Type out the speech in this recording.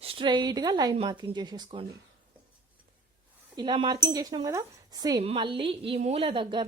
స్ట్రైట్గా line marking చేసేసుకోండి. ఇలా మార్కింగ్ చేసినాం కదా, సేమ్ మళ్ళీ ఈ మూల దగ్గర.